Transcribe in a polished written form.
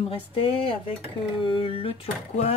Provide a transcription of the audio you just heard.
Me restait avec le turquoise.